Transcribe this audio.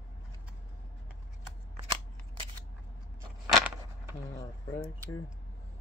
Refractor.